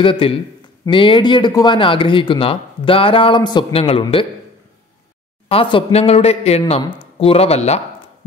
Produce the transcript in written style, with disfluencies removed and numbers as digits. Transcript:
ജീവിതത്തിൽ നേടിയെടുക്കുവാൻ ആഗ്രഹിക്കുന്ന ധാരാളം സ്വപ്നങ്ങളുണ്ട്. ആ സ്വപ്നങ്ങളുടെ എണ്ണം കുറവല്ല.